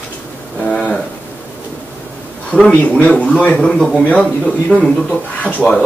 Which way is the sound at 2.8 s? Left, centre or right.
Left.